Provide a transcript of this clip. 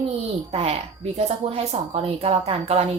มีแต่บีก็จะพูดให้ 2 กรณีก็แล้วกันกรณี